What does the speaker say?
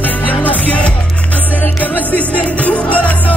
Ya no quiero ser el que no existe en tu corazón.